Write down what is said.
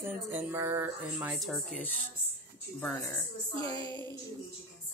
And myrrh in my Turkish burner. Yay!